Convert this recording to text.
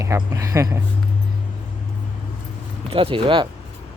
ครับ ก็ถือว่า